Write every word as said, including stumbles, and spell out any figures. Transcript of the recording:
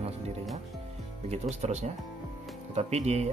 Dengan sendirinya, begitu seterusnya. Tetapi di